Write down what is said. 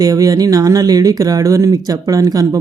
దేవయాని, నాన్న లేడు ఇక రాడు అని మీకు చెప్పడానికి అనుపమ.